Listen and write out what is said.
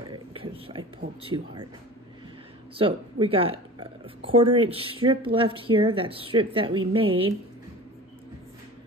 Because I pulled too hard. So we got a 1/4 inch strip left here, that strip that we made.